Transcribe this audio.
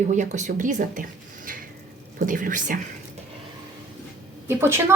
Його якось обрізати. Подивлюся. І починаю.